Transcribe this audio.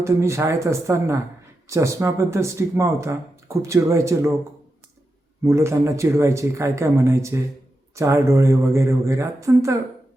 तुम्ही शाळेत असताना चष्म्याबद्दल स्टिग्मा होता, खूप चिडवायचे लोक, मुलं त्यांना चिडवायचे, काय काय म्हणायचे, चार डोळे वगैरे वगैरे, अत्यंत.